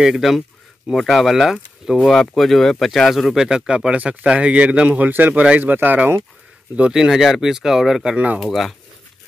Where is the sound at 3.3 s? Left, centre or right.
Centre.